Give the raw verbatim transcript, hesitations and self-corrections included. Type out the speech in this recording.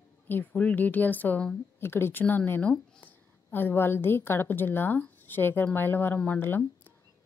ఈ full details ఇక్కడ ఇచ్చున్నాను నేను. అది వాళ్ళది కడప జిల్లా, శేఖర్ మైలవరం మండలం.